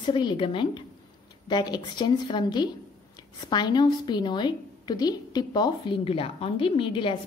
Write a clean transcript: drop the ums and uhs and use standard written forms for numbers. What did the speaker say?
Ligament that extends from the spine of sphenoid to the tip of lingula on the medial